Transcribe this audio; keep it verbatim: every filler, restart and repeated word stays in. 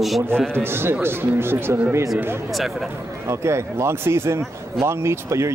one fifty-six through six hundred meters. Excited for that. Okay, long season, long meets, but you're